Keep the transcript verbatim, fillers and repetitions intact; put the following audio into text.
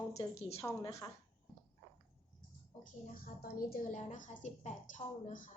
เจอกี่ช่องนะคะ โอเคนะคะ ตอนนี้เจอแล้วนะคะ สิบแปด ช่องนะคะ